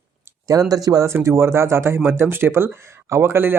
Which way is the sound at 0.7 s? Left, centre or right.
Right.